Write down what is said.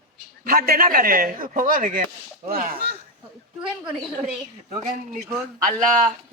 ফাটে না করে। হবা দেখে। টোকেন কোনে গেল রে? টোকেন নিখোঁজ। আল্লাহ।